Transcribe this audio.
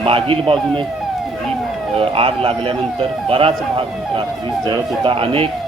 मागील बाजूने ही आग लागल्यानंतर बराच भाग रात्री जळत होता. अनेक.